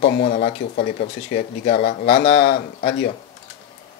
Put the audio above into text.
Pamona lá que eu falei pra vocês que eu ia ligar lá ali, ó.